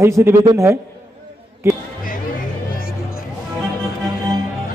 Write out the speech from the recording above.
भाई से निवेदन है कि।